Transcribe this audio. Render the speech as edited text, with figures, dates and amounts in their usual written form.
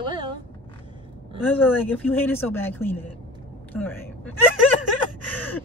Will. I was like, if you hate it so bad, clean it. All right.